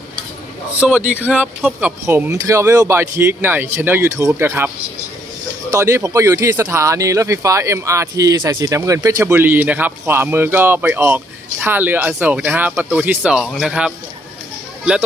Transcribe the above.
สวัสดีครับ พบกับผม Travel by Teak ใน Channel YouTube นะครับ ตอนนี้ผมก็อยู่ที่สถานีรถไฟฟ้า MRT สายสีน้ำเงินเพชรบุรีนะครับ ขวามือก็ไปออกท่าเรืออโศกนะฮะประตูที่ 2 นะครับ และต